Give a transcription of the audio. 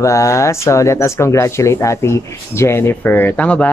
Diba? So, let us congratulate Ate Jennifer. Tama ba?